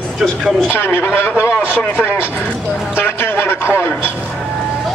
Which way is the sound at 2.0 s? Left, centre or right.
Left.